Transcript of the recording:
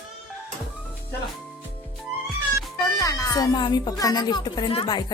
So मग आम्ही पप्पांना लिफ्टपर्यंत बाय.